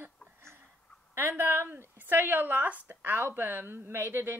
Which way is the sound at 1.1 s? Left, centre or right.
Right.